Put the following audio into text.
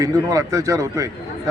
हिंदूंवर अत्याचार होतोय.